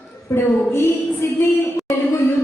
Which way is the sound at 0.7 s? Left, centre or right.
Left.